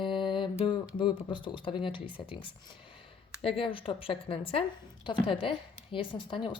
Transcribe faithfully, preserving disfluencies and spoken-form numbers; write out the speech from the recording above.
były, były po prostu ustawienia, czyli settings. Jak ja już to przekręcę, to wtedy jestem w stanie.